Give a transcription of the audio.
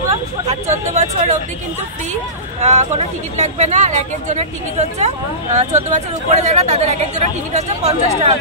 আর 14 বছর অবধি কিন্তু ফ্রি, কোনো টিকিট লাগবে না। আর এক একজনের টিকিট হচ্ছে 14 বছর উপরে যারা, তাদের এক একজনের টিকিট হচ্ছে 50 টাকা।